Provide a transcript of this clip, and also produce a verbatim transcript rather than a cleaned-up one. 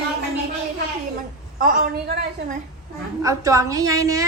มันมีทัพพีมันเอาเอานี้ก็ได้ใช่ไหม เอาจองใหญ่ๆเนี่ย